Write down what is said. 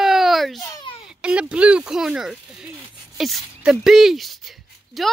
In the blue corner, it's the Beast.